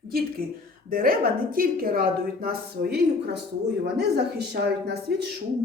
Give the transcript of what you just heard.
Дітки, дерева не тільки радують нас своєю красою, вони захищають нас від шуму.